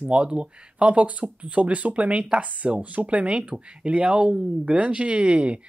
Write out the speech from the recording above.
Módulo, falar um pouco sobre suplementação. Suplemento, ele é um grande